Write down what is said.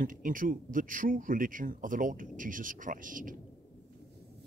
Into the true religion of the Lord Jesus Christ.